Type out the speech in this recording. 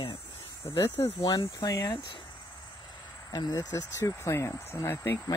So this is one plant, and this is two plants. And I think